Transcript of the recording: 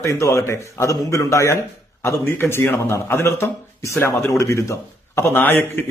എന്തോ ആകട്ടെ, അത് മുമ്പിലുണ്ടായാൽ അത് നീക്കം ചെയ്യണമെന്നാണ്. അതിനർത്ഥം ഇസ്ലാം അതിനോട് വിരുദ്ധം. അപ്പൊ നായക്ക്